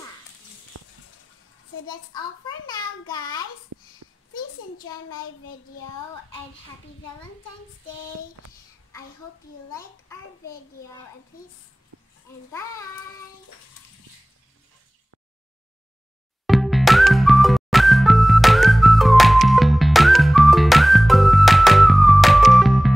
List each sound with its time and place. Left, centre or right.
0.7 s a sound: right
2.1 s a child's voice: centre
4.3 s a child's voice: left
16.4 s music: centre